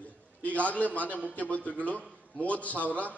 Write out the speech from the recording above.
ಈಗಾಗಲೇ ಮಾನ್ಯ ಮುಖ್ಯಮಂತ್ರಿಗಳು 30,000.